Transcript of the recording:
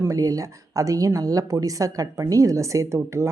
கொத்தமல்லி இலை அதையும் நல்லா பொடிசாக கட் பண்ணி இதில் சேர்த்து விட்டுடலாம்.